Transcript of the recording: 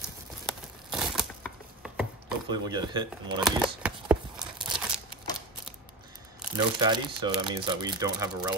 Hopefully we'll get a hit in one of these. No fatty, so that means that we don't have a relic.